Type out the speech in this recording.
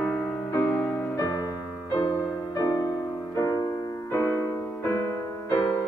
(no speech)